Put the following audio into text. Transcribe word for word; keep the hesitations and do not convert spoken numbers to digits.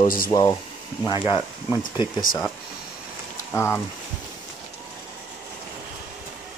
As well when I got went to pick this up. Um,